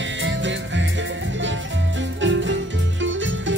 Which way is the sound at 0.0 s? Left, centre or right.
Right.